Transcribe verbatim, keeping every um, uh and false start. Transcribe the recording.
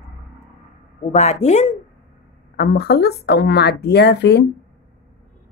وبعدين اما اخلص أقوم معدياها فين؟